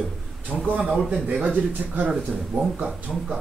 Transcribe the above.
정가가 나올 땐 네 가지를 체크하라 그랬잖아요. 원가, 정가,